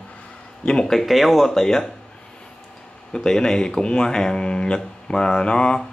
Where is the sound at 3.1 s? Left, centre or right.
Centre.